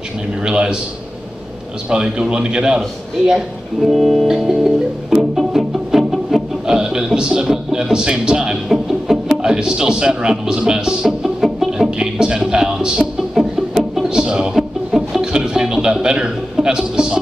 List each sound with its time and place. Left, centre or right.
0.5 s a man's voice: right
1.9 s a man's voice: right
3.8 s music: centre
6.7 s a sound: centre
11.1 s music: centre
12.0 s a sound: centre
13.3 s music: centre
14.0 s music: centre
14.9 s music: centre
15.3 s a sound: centre